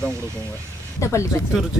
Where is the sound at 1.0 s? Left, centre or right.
Left.